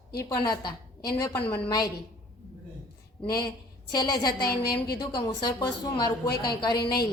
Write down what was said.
એ પણ હતા. એને પણ મને મારી ને છેલ્લે જતાં એને એમ કીધું કે હું સરપંચ છું, મારું કોઈ કંઈ કરી નહીં.